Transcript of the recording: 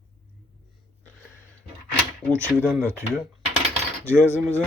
U çividen de atıyor. Cihazımızın